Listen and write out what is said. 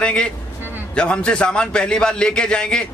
करेंगे, जब हमसे सामान पहली बार लेके जाएंगे।